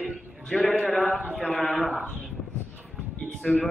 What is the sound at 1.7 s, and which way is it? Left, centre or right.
Speech, centre.